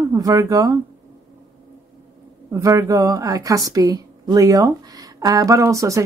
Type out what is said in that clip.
Virgo, Cuspy, Leo, but also